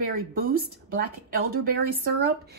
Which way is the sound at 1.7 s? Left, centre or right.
Right.